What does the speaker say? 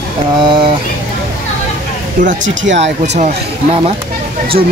एउटा चिठी आएको छ मामा, जो।